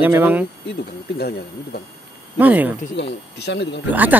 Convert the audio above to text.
Memang itu Kang, tinggalnya Kang, itu Kang. Mana ya? Itu Kang, di sana itu Kang. Atas.